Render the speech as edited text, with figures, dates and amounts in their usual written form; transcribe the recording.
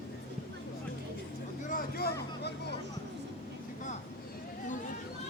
Отбирай, Тёма, борьбу. Тихо.